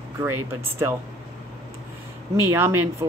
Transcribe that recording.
gray, but still. Me, I'm in for